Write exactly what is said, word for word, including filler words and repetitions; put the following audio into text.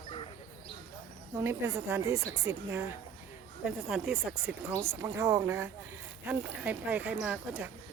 ตรงนี้เป็นสถานที่ศักดิ์สิทธิ์นะ เป็นสถานที่ศักดิ์สิทธิ์ของสำพังทองนะคะ ท่านใครไปใครมาก็จะ